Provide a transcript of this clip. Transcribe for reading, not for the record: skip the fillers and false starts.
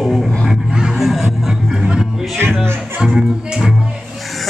We should.